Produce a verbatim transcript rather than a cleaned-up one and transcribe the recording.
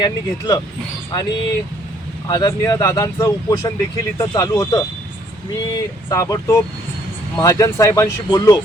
यांनी घेतलं आणि आदरणीय दादांचं उपोषण देखील इथं चालू होतं. मी ताबडतोब महाजन साहेबांशी बोललो.